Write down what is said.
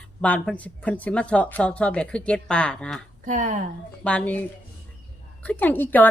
บ้านเพิ่นสิมาเซาะเซาะเซาะแบบคือเก็ดป่านะ ค่ะ บ้านนี้คือจังอีจอ